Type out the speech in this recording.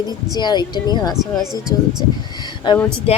দিচ্ছে, আর এটা নিয়ে হাসাহাসি চলছে। আমি বলছি দেখ।